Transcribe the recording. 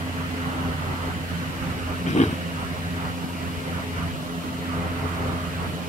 (no speech)